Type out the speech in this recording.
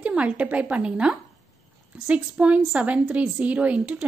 Multiply பண்ணிங்கன்னா 6.730 into.